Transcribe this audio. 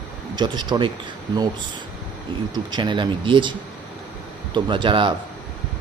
যথেষ্ট অনেক notes YouTube চ্যানেলে আমি দিয়েছি। তোমরা যারা